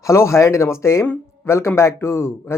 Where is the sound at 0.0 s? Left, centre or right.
Left.